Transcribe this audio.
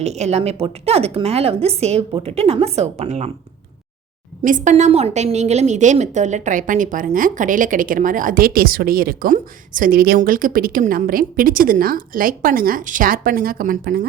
எல்லாமே போட்டுட்டு அதுக்கு மேலே வந்து சேவ் போட்டுட்டு நம்ம சர்வ் பண்ணலாம். மிஸ் பண்ணாமல் ஒன் டைம் நீங்களும் இதே மெத்தடில் ட்ரை பண்ணி பாருங்கள். கடையில் கிடைக்கிற மாதிரி அதே டேஸ்ட்டோடய இருக்கும். ஸோ இந்த வீடியோ உங்களுக்கு பிடிக்கும் நம்புகிறேன். பிடிச்சதுன்னா லைக் பண்ணுங்கள், ஷேர் பண்ணுங்கள், கமெண்ட் பண்ணுங்கள்.